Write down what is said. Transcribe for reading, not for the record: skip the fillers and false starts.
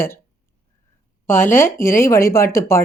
பல இறை வழிபாட்டு.